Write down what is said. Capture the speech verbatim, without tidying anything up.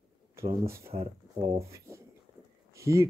Transfer of heat. Heat.